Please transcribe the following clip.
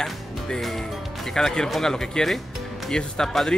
De que cada quien ponga lo que quiere y eso está padrísimo.